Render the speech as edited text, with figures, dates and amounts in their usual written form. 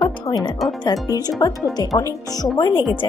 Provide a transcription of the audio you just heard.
হয় না, অর্থাৎ বীর্যপাত হতে অনেক সময় লেগে যায়।